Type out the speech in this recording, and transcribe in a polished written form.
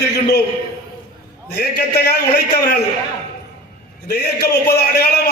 இருக்கின்றோம். இந்த இயக்கத்துக்காக உழைத்தவர்கள், இந்த இயக்கம் 30 ஆண்டு காலம்.